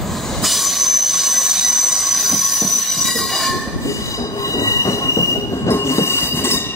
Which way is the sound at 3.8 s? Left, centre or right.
Left.